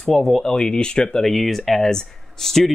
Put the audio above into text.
12 volt LED strip that I use as studio.